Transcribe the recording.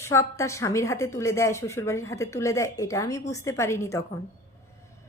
সব তার স্বামীর হাতে তুলে দেয়, শ্বশুরবাড়ির হাতে তুলে দেয়, এটা আমি বুঝতে পারিনি তখন।